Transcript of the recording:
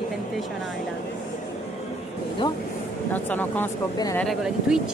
Temptation Island. Vedo, non conosco bene le regole di Twitch.